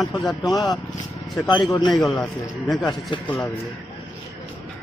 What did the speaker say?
8,000 ଟଙ୍କା ସେ କାଢ଼ି କରି ନେଇଗଲା। ସେ ବ୍ୟାଙ୍କ ଆସି ଚେକ୍ କଲା ବେଲେ।